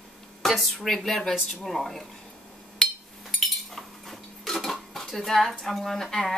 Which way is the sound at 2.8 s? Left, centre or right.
Centre.